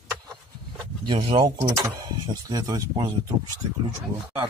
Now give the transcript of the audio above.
Держалку эту. Сейчас для этого использовать трубчатый ключ будем. Так,